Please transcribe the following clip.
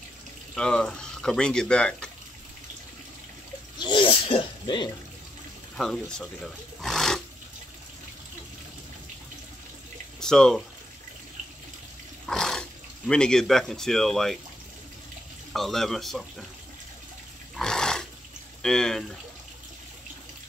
Cause we didn't get back. Damn. How let me get this together. So we didn't get back until like 11 something. And